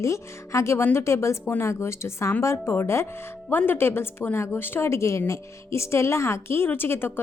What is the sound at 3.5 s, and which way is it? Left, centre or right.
A woman's voice, left.